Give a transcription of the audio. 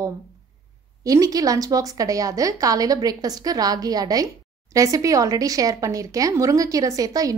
இன்றைக்கி lunch box கிடையாது. காலையில் பிரேக்ஃபாஸ்ட்க்கு ராகி அடை recipe already share பண்ணியிருக்கேன். முருங்கைக்கீரை சேர்த்தா.